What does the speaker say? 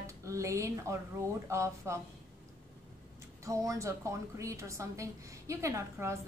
lane or road of thorns or concrete or something, you cannot cross.